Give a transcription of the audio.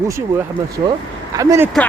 55 하면서 아메리카.